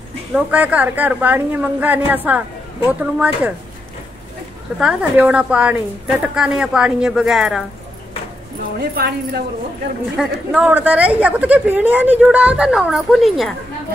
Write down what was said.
लोकां दे घर घर पानी मंगा ने असां बोतलुआं च, पता था लियोना पानी, टटका ने पानी बगैर। न्हौने पानी मिला। न्हौण तां रही गया, कुत्ते के पीने नहीं जुड़ा तां न्हौणा कुनी है।